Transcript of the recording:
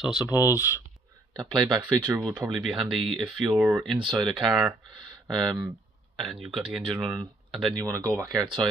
So suppose that playback feature would probably be handy if you're inside a car and you've got the engine running and then you want to go back outside.